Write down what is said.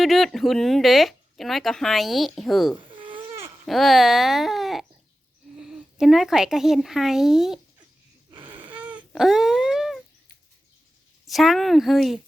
ดืดๆ หึนเด้ จักหน่อยก็ไห้ เฮ้อ เอ้ย จักหน่อยข่อยก็เห็นไห้ เออ ช่างเฮ้ย